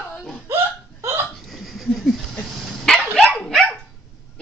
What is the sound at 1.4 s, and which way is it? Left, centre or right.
Hiccup, centre.